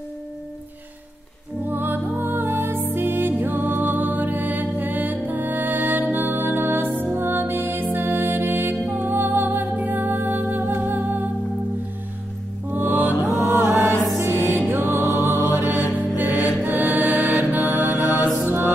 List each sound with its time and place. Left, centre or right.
1.7 s music: right
12.7 s music: right
16.6 s mantra: right